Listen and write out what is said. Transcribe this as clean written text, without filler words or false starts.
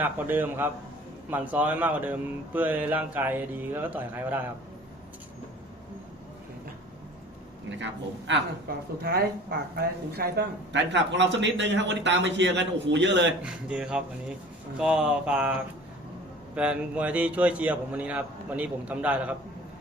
หนักกว่าเดิมครับหมั่นซ้อมให้มากกว่าเดิมเพื่อให้ร่างกายดีแล้วก็ต่อยใครก็ได้ครับ นะครับผมอ่ะ ฝากสุดท้ายฝากอะไรถึงใครบ้าง แฟนคลับของเราสักนิดนึงครับวันนี้ตามมาเชียร์กันโอ้โหเยอะเลย ดีครับวันนี้ก็ฝากแฟนมวยที่ช่วยเชียร์ผมวันนี้นะครับ วันนี้ผมทำได้แล้วครับ